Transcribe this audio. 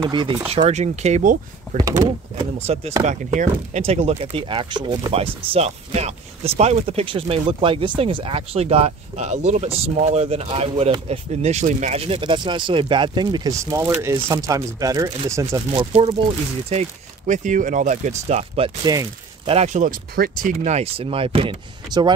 To be the charging cable. Pretty cool. And then we'll set this back in here and take a look at the actual device itself. Now, despite what the pictures may look like, this thing has actually got a little bit smaller than I would have initially imagined it, but that's not necessarily a bad thing because smaller is sometimes better in the sense of more portable, easy to take with you and all that good stuff. But dang, that actually looks pretty nice in my opinion. So right